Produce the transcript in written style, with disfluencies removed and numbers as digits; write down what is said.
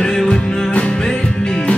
It would not make me.